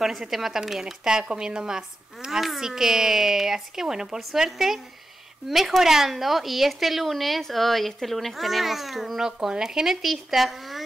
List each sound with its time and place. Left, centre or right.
0.0 s speech: centre
9.2 s speech: centre